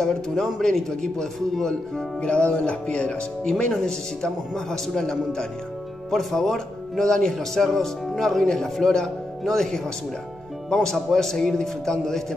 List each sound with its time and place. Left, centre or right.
0.0 s speech: centre
2.3 s music: left
3.4 s speech: centre